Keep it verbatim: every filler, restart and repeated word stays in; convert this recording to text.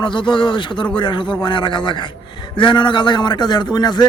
আমরা যত সতর্ক করি আর সতর্ক হয় না, এরা গাঁজা খায়। যেন গাঁজা খায়। আমার একটা জেঠাতো বোন আছে।